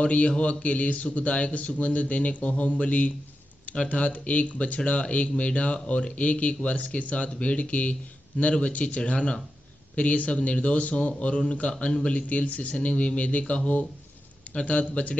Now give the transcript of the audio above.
और यहोवा के लिए सुखदायक सुगंध देने को होमबलि अर्थात एक बछड़ा, एक मेढ़ा और एक एक वर्ष के साथ भेड़ के नर बच्चे चढ़ाना। फिर ये सब निर्दोष हों और उनका अन्न बलि तेल से सने हुए मैदे का हो, अर्थात बछड़े।